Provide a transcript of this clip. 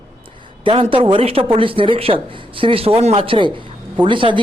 त्यानंतर वरिष्ठ पोलीस निरीक्षक श्री सोहन माछरे, पोलीस.